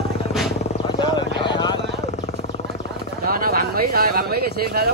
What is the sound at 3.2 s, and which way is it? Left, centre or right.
Speech, right.